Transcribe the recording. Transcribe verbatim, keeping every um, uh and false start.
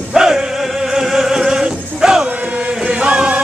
Hey, hey,